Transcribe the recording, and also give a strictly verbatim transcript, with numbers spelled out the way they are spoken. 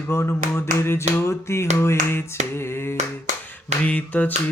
জীবন মোদের জ্যোতি হয়েছে, মৃত।